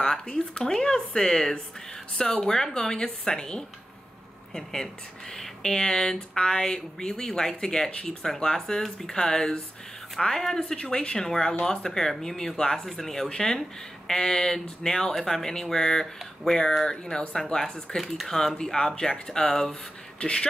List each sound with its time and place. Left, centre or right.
0.0 s speech: centre
5.3 s speech: centre
10.7 s speech: centre
18.6 s speech: centre